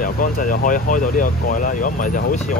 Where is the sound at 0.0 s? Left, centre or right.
Left.